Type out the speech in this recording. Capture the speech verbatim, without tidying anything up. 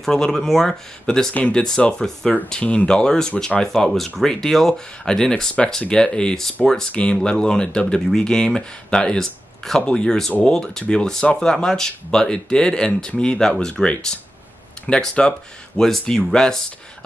For a little bit more, but this game did sell for thirteen dollars, which I thought was a great deal. I didn't expect to get a sports game, let alone a W W E game that is a couple years old, to be able to sell for that much, but it did, and to me that was great. Next up was the rest